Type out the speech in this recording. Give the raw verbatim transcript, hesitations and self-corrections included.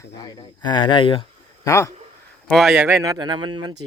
ได้ได้ อ่าได้อยู่เนาะเพราะว่าอยากได้น็อตอันนั้นมันมันสิ